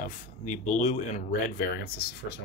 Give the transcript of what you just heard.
The blue and red variants. This is the first time.